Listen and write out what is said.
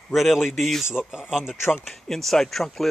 Red LEDs on the trunk, inside trunk lid.